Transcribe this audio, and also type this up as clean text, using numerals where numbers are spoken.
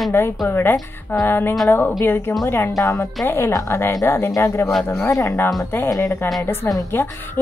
ഉണ്ട് ഇപ്പോൾ ഇവിടെ. നിങ്ങൾ ഉപയോഗിക്കുമ്പോൾ രണ്ടാമത്തെ ഇല, അതായത് അതിന്റെ അഗ്രഭാഗത്തു നിന്ന് രണ്ടാമത്തെ ഇല എടുക്കാനായിട്ട് ശ്രമിക്കുക.